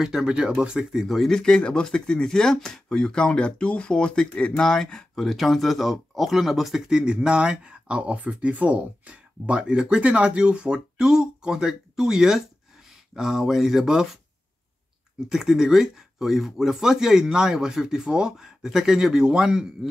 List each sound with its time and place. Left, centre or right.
0.0 s speech: centre
1.0 s speech: centre
6.9 s speech: centre
15.2 s speech: centre